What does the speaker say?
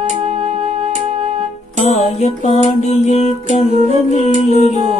ஆயப்பாடியில் கந்தனில்லையோ.